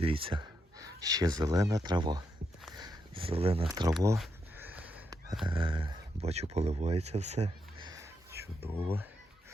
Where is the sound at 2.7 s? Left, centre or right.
Centre.